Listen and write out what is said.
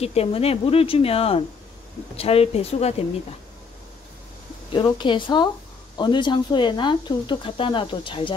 때문에 물을 주면 잘 배수가 됩니다. 이렇게 해서 어느 장소에나 툭툭 갖다 놔도 잘.